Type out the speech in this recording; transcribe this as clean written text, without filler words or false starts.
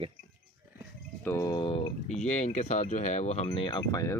तो ये इनके साथ जो है वो हमने अब फाइनल।